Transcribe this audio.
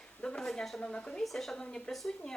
Доброго дня, шановна комісія, шановні присутні.